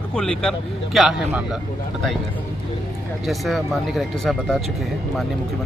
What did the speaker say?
को लेकर क्या है मामला, बताइए। जैसे माननीय कलेक्टर साहब बता चुके हैं, माननीय मुख्यमंत्री।